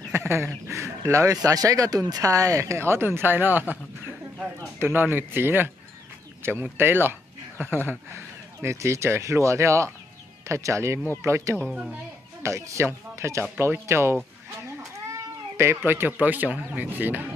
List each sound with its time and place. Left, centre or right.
0.1 s chicken: right
0.7 s speech: right
4.8 s speech: right
8.1 s speech: right
15.5 s speech: right